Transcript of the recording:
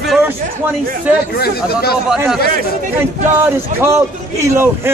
Verse 26. And God is called Elohim.